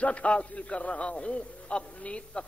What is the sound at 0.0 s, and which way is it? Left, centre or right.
A man's voice, left.